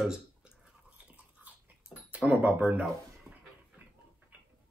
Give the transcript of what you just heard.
I'm about burned out.